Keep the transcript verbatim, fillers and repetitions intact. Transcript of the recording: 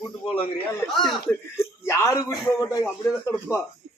கூட்டு போலாங்கிறியா? யாரும் கூட்டி போக மாட்டாங்க, அப்படியே தான் கிடப்பா.